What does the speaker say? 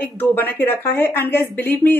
एक डो बना के रखा है। And guys believe me,